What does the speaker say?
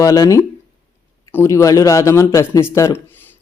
ఊరి వాళ్ళు రాధమ్మను ప్రశ్నిస్తారు.